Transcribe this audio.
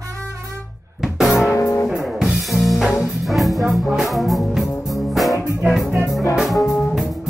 (no speech)